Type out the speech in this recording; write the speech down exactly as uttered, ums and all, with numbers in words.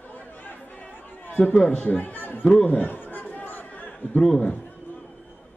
Це перше. Друге. Друге.